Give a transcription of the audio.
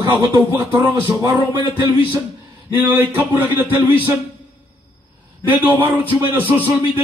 Ka ko dau vakataroga se o vakarorogo mai na television, ni na lai kaburaki na television. De dau vakarorogo tiko mai na social media.